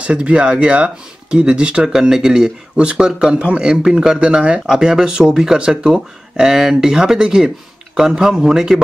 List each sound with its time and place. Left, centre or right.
0.0 s speech: right